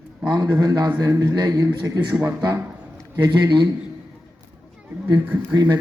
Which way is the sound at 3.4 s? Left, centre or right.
Right.